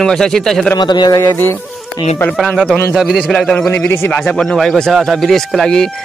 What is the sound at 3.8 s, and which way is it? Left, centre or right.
Speech, left.